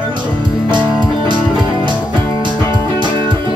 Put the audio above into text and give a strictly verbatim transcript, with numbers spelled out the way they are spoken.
(no speech)